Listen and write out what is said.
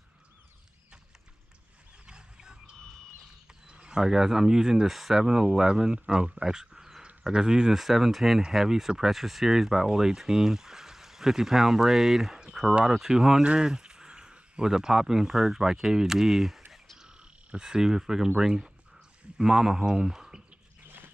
All right, guys, I'm using this 711. Oh, actually, I guess I'm using the 710 Heavy Suppressor Series by Old 18. 50-pound braid, Curado 200 with a popping perch by KVD. Let's see if we can bring mama home.